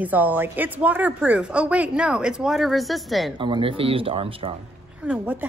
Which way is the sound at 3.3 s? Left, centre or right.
Centre.